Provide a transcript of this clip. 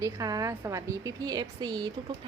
ดีค่ะ สวัสดีพี่พี่ FC ทุกๆ